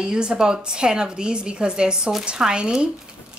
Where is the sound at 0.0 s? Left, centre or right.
Centre.